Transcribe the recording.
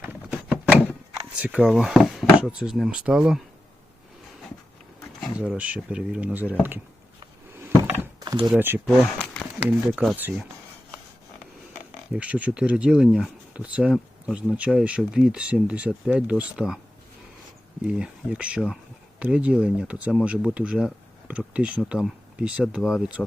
Цікаво, що це з ним стало. Зараз ще перевірю на зарядки. До речі, по індикації. Якщо 4 ділення, то це означає, що від 75 до 100. І якщо 3 ділення, то це може бути вже практично там 52%.